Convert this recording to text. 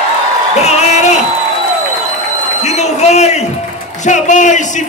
Galera que não vai jamais se